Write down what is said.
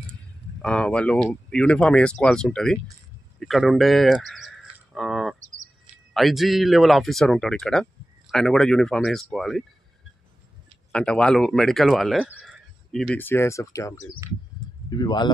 వాళ్ళు యూనిఫామ్ వేసుకోవాల్సి ఉంటుంది. ఇక్కడ ఉండే IG level officer ఉంటాడు ఇక్కడ, ఆయన కూడా యూనిఫామ్ వేసుకోవాలి. అంటే వాళ్ళు మెడికల్ వాళ్ళే. ఇది సిఐఎస్ఎఫ్ క్యాంప్. ఇది ఇవి వాళ్ళ.